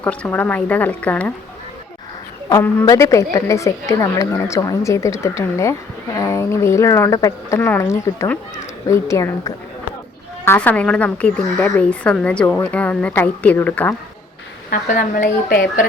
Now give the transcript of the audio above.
കുറച്ചും കൂടെ മൈദ കലക്കുകയാണ്. 9 പേപ്പറിന്റെ സെറ്റ് നമ്മളിങ്ങനെ ജോയിൻ ചെയ്തെടുത്തിട്ടുണ്ട്. ഇനി വെയിലുള്ളതുകൊണ്ട് പെട്ടെന്ന് ഉണങ്ങി കിട്ടും. വെയിറ്റ് ചെയ്യാം നമുക്ക്. ആ സമയം കൊണ്ട് നമുക്ക് ഇതിന്റെ ബേസ് ഒന്ന് ടൈറ്റ് ചെയ്ത് കൊടുക്കാം. അപ്പോൾ നമ്മൾ ഈ പേപ്പർ